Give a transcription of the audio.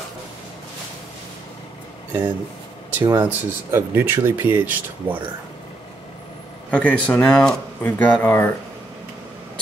And 2 ounces of neutrally pH'd water. Okay, so now we've got our